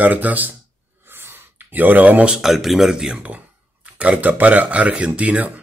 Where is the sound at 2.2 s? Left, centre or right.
Centre.